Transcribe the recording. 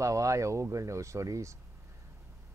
Угловая, Угольная, Уссурийск.